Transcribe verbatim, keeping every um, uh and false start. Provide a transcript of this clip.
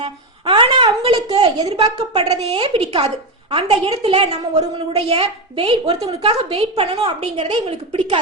ஆனா அவங்களுக்கு எதிர்பார்க்கப்படுறதே பிடிக்காது. அந்த இடத்துல நம்ம ஒருவங்களுடைய வெயிட், ஒருத்தவங்களுக்காக வெயிட் பண்ணணும் அப்படிங்கறதே இவங்களுக்கு பிடிக்காது.